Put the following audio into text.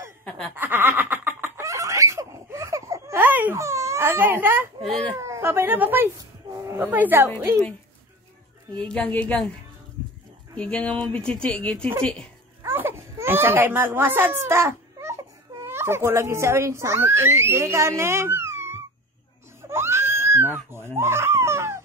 Ay, agay na. Papay na, papay. Papay sa, uy. Gigang, gigang. Gigang nga mo bichichi, gichichi. Ay, sa kay mag-massage ta. Suko lagi siya, uy. Samok, uy. Dili ka, ne. Na, wala na.